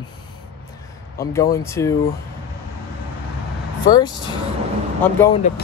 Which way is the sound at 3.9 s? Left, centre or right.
Centre.